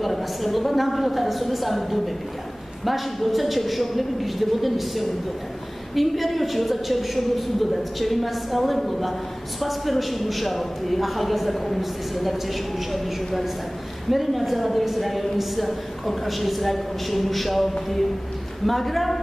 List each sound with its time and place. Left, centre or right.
0.0 s a man's voice: centre
18.7 s a man's voice: centre